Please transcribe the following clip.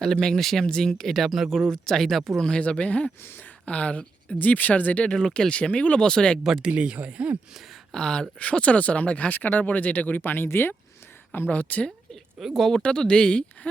তাহলে magnesium, zinc এটা আপনার গরুর চাহিদা পূরণ হয়ে যাবে, হ্যাঁ। আর জিপসার যেটা, এটা হলো ক্যালসিয়াম, এগুলো বছরে একবার দিলেই হয়, হ্যাঁ। আর সচরাচর আমরা ঘাস কাটার পরে যেটা করি, পানি দিয়ে আমরা হচ্ছে গোবরটা তো দেই, হ্যাঁ।